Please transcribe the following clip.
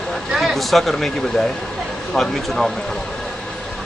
कि गुस्सा करने की बजाय आदमी चुनाव में खड़ा हो।